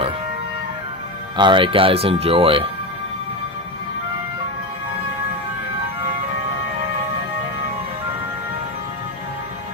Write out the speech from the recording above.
Alright guys, enjoy.